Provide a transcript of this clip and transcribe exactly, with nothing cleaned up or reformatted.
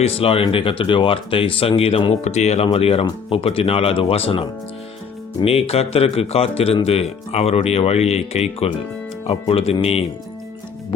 Praise Lord. இன்றைய கர்த்தருடைய வார்த்தை சங்கீதம் முப்பத்தி ஏழாம் அதிகாரம் முப்பத்தி நாலாவது வசனம். நீ கர்த்தருக்கு காத்திருந்து அவருடைய வழியை கைக்கொள், அப்பொழுது நீ.